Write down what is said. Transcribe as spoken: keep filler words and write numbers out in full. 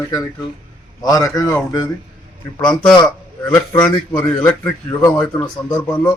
Mechanic ఆ రకంగా ఉండేది. ఇప్పుడంతా ఎలక్ట్రానిక్ మరియు ఎలక్ట్రిక్ యుగం అవుతున్న సందర్భంలో.